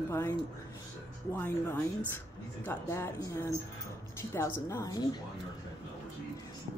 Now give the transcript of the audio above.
Wine vines. Got that in 2009.